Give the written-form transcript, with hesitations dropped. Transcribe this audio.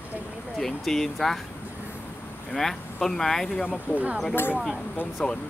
เฉียงจีนซะ เห็นไหมต้นไม้ที่เขามาปลูกก็ดูเป็นกิ่งต้นสน